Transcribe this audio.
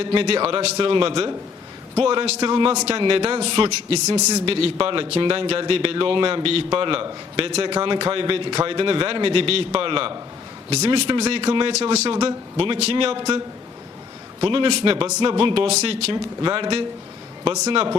Etmediği araştırılmadı. Bu araştırılmazken neden suç isimsiz bir ihbarla, kimden geldiği belli olmayan bir ihbarla, BTK'nın kaydını vermediği bir ihbarla bizim üstümüze yıkılmaya çalışıldı? Bunu kim yaptı? Bunun üstüne basına bu dosyayı kim verdi? Basına